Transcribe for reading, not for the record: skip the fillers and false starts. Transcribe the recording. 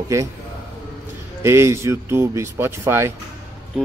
Ok? Ex, YouTube, Spotify.